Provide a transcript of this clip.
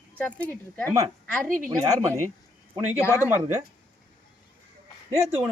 சப்பிக்கிட்டு இருக்க. அம்மா, அறிவில்லை. உன்னை யாரும்மா நீ? உன்னை எங்கே பார்த்த மாதிரி இருக்கு. நேற்று.